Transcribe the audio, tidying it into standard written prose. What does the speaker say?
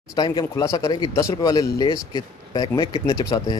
Time के हम खुलासा करें कि 10 रुपये वाले लेस के पैक में कितने चिप्स आते हैं।